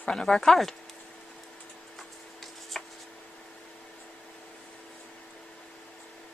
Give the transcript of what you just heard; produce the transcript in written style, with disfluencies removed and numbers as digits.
Front of our card.